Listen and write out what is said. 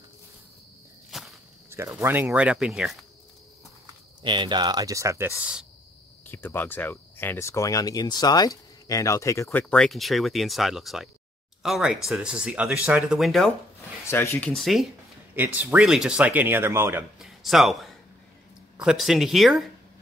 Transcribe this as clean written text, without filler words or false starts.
It's got it running right up in here. And I just have this keep the bugs out. And it's going on the inside. And I'll take a quick break and show you what the inside looks like. All right, so this is the other side of the window. So as you can see, it's really just like any other modem. So, clips into here.